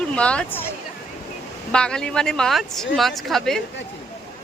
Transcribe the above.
মাছ, বাঙালি মানে মাছ, মাছ খাবে।